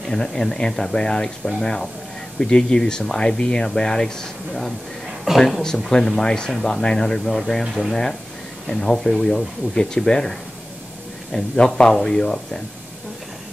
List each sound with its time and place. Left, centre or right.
0.1 s speech: centre
5.3 s speech: centre
5.9 s speech: centre
8.6 s speech: centre
11.3 s speech: centre